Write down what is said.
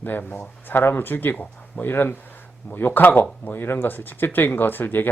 네, 뭐 사람을 죽이고 뭐 이런 뭐 욕하고 뭐 이런 것을 직접적인 것을 얘기.